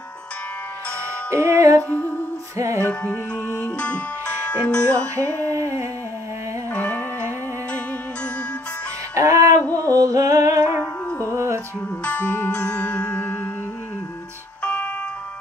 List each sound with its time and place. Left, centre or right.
1.3 s music: right
1.9 s music: left
2.5 s music: right
2.8 s music: left
4.9 s music: right
6.7 s music: left
9.1 s music: right
11.3 s music: right
12.0 s music: left
14.6 s music: left